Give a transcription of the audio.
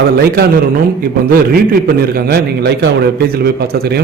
அதை லைக்கா நிறுவனம் இப்போ வந்து ரீட்வீட் பண்ணியிருக்காங்க. நீங்கள் லைக்காவோட பேஜில் போய் பார்த்தா தெரியும்.